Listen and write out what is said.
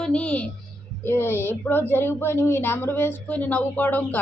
ఎప్పుడో జరిగిపోయినవి నెమరు వేసుకొని నవ్వుకోవడం కాదు.